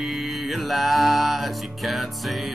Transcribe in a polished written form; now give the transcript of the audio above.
Realize you can't save.